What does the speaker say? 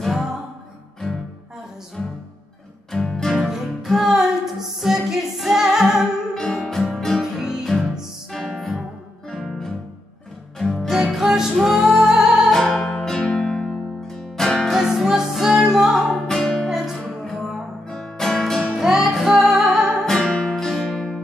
A raison, récolte ce qu'ils sèment, puis s'en vont. Décroche-moi, laisse-moi seulement être moi. Raccroche.